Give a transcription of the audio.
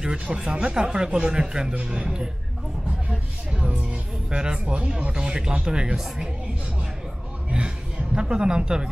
Wait করতে হবে, তারপরে কলোনির ট্রেন ধরবো আর কি। তো ফেরার পথ মোটামুটি ক্লান্ত হয়ে গেছি, তারপরে তো নামতে হবে।